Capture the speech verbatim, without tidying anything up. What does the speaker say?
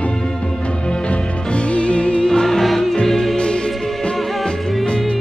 Dreams, I have dreams.